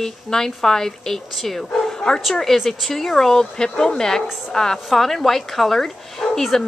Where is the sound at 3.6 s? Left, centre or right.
Left.